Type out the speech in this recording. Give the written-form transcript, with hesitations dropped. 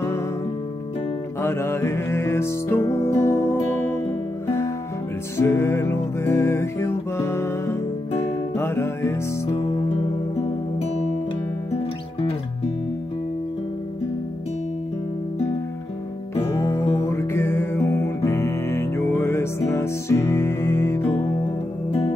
Hará esto. El celo de Jehová hará esto. Porque un niño es nacido.